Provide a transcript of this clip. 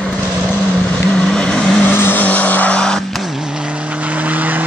(no speech)